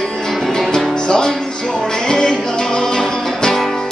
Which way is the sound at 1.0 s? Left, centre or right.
Centre.